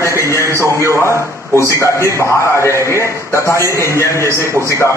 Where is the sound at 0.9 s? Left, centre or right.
Left.